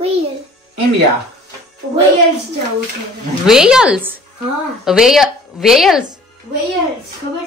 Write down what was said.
India. Wales જવું છે. વેયલ્સ? હા. વેયલ્સ. વેલ્સ ખબર.